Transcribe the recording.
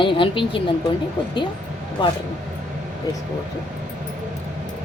అనిపించింది అనుకోండి, కొద్దిగా వాటర్ వేసుకోవచ్చు.